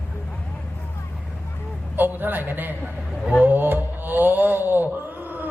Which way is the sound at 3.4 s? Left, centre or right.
Right.